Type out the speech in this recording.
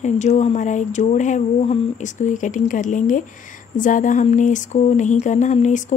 जो हमारा एक जोड़ है वो हम इसको कटिंग कर लेंगे। ज़्यादा हमने इसको नहीं करना, हमने इसको।